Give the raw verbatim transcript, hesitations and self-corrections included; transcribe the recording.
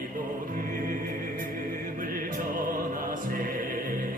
복음을 전하세.